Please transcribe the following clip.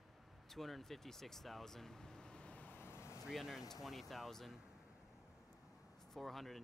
256,000, 320,000, 400.